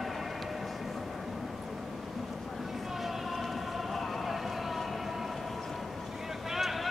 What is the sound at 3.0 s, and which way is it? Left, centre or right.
Siren, centre.